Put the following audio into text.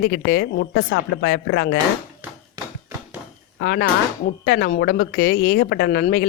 பயந்துக்கிட்டு முட்டை சாப்பிட பயப்படுறாங்க. ஆனால் முட்டை நம் உடம்புக்கு ஏகப்பட்ட நன்மைகள்.